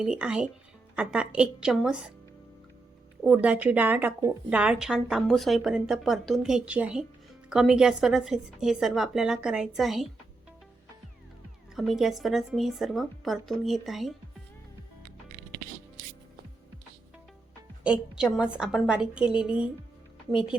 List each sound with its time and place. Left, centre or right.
0.0 s a woman's voice: centre
3.2 s a woman's voice: centre
11.7 s a woman's voice: centre
17.8 s a woman's voice: centre